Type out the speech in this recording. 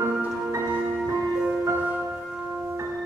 (no speech)